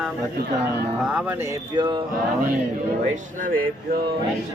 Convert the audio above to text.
పతితానాం పావనేభ్యో పావనేభ్యో వైష్ణవేభ్యో.